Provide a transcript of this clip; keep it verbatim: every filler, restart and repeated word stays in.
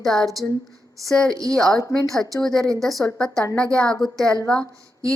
Arjun. Sir, ಈ ointment ಹಚ್ಚುವುದರಿಂದ ಸ್ವಲ್ಪ ತಣ್ಣಗೆ ಆಗುತ್ತೆ ಅಲ್ವಾ?